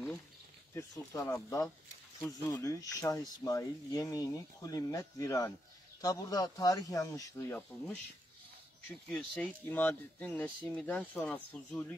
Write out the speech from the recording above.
Pir Sultan Abdal, Fuzuli, Şah İsmail, Yemini, Kulimmet, Virani. Tabi burada tarih yanlışlığı yapılmış. Çünkü Seyyid İmadettin Nesimi'den sonra Fuzuli.